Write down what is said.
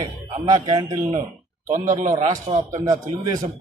అన్నా క్యాంటీన్లను తొందరలో రాష్ట్ర వ్యాప్తంగా తెలుగుదేశం.